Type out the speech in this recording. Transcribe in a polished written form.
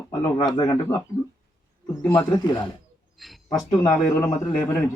మళ్ళీ ఒక అర్ధ గంటకు అప్పుడు బుద్ధి మాత్రమే తీరాలి. ఫస్ట్ 4-5 రోజులు మాత్రం లేపనే.